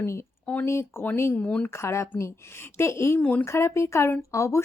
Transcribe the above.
অনেক অনেক মন খারাপ নিয়ে। তাই এই মন খারাপের কারণ অবশ্যই।